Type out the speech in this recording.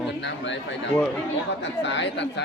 น้ำไหลไฟดับ เขาตัดสายตัดสาย.